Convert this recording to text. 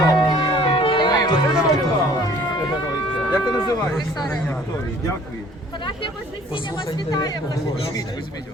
Як ти називаєшся? Вікторія. Дякую. Парафія Вознесіння вас вітає. Візьміть, візьміть.